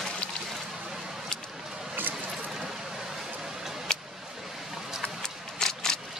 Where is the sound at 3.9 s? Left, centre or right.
Left.